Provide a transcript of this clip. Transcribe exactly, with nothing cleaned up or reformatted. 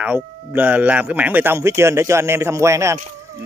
Là làm cái mảng bê tông phía trên để cho anh em đi tham quan đó anh.